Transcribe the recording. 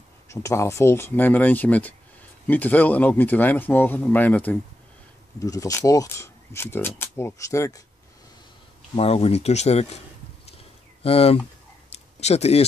Zo'n 12 volt. Neem er eentje met niet te veel en ook niet te weinig vermogen. Mijn ding doet het als volgt. Je ziet er behoorlijk sterk, maar ook weer niet te sterk. Zet de eerste.